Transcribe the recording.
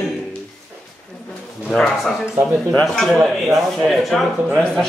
No. Tam je to Bratře, bratře, to je strašně.